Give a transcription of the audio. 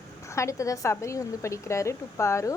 அடுத்ததாக சபரி வந்து படிக்கிறாரு டு பாரு.